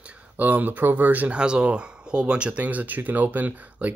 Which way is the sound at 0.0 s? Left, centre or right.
Centre.